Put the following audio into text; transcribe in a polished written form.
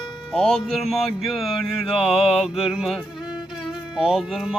Aldırma gönül aldırma. Aldırma.